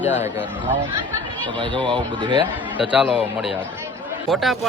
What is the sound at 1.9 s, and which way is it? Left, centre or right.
Speech, centre.